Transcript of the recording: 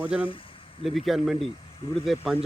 മോചനം ലഭിക്കാൻ വേണ്ടി ഇവിടുത്തെ.